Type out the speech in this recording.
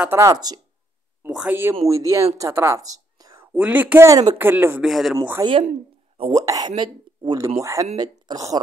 تطرارت، مخيم وديان تطرارت، واللي كان مكلف بهذا المخيم هو أحمد ولد محمد الخر.